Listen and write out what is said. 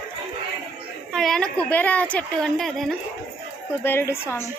అదేనా కుబేర చెట్టు అంటే అదేనా కుబేరుడు స్వామి.